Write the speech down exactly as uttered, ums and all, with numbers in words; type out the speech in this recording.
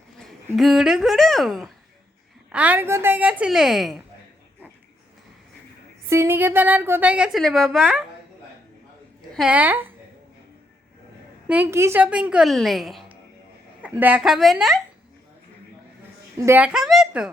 ঘুরু ঘুরু। আর কোথায় গেছিলে? শ্রীনিকেতন। আর কোথায় গেছিলে বাবা? হ্যাঁ, তুমি কি শপিং করলে? দেখাবে না? দেখাবে তো।